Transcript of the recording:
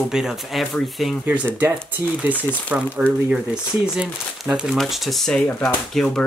Bit of everything. Here's a death tee. This is from earlier this season. Nothing much to say about Gilbert.